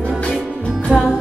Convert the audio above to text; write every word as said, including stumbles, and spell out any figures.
Across.